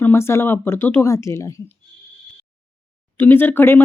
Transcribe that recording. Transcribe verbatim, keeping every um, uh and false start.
मसाला वापरतो तो घातलेला आहे. तुम्ही जर खडे.